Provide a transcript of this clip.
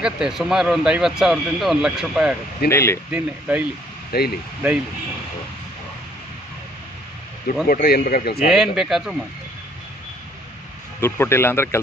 ಆಗುತ್ತೆ ಸುಮಾರು ಒಂದು 50,000ದಿಂದ 1 ಲಕ್ಷ ರೂಪಾಯಿ ಆಗುತ್ತೆ. ಡೈಲಿ? ದಿನ, daily. Daily? Daily. ದುಡ್ಡು ಕೊಟ್ಟರೆ ಏನು ಬೇಕಾದ್ರೆ ಕೆಲಸ? ಏನು ಬೇಕಾದರೂ ಮಾಡ್ತಾರೆ. ದುಡ್ಡು ಕೊಟ್ಟಿಲ್ಲ ಅಂದ್ರೆ ಕೆಲಸ.